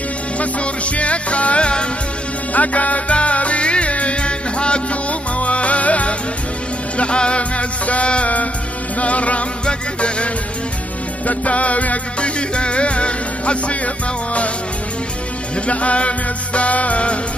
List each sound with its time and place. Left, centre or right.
0.4 s music: left
2.5 s music: left
5.4 s music: left
7.0 s music: left
9.7 s music: left
12.2 s music: left
15.6 s music: left